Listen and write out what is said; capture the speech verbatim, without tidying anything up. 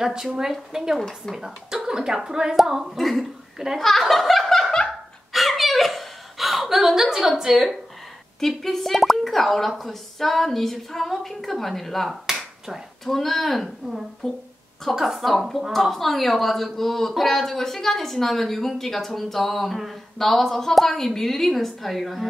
제가 줌을 당겨보겠습니다. 조금 이렇게 앞으로 해서. 그래. 미안, 미안. 나 먼저 찍었지? 디피씨 핑크 아우라 쿠션 이십삼 호 핑크 바닐라. 좋아요. 저는 음. 복합성, 복합성? 복합성이어가지고 그래가지고 시간이 지나면 유분기가 점점 음. 나와서 화장이 밀리는 스타일이라 해야